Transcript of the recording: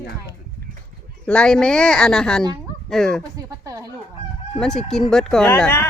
ไล่แม่อันนะหันเออ ไปซื้อพัตเตอร์ให้ลูกอ่ะ มันสิกินเบิดก่อนล่ะ